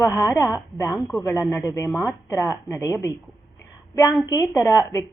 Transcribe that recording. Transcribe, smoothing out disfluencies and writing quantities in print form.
ವ್ಯವಹಾರ ಬ್ಯಾಂಕುಗಳ ನಡುವೆ ಮಾತ್ರ ನಡೆಯಬೇಕು. ಬ್ಯಾಂಕೇತರ.